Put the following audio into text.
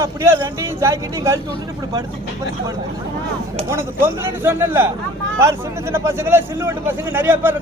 அப்படியே ரெண்டையும் ஜாக்கெட்டையும் கழட்டி விட்டுட்டு இப்படி படுத்து குப்பரைக்கு படுத்து. உனக்கு தொங்கலன்னு சொன்னல பாரு, சின்ன சின்ன பசங்கள சில்லுவட்டு பசங்க நிறைய பேர்.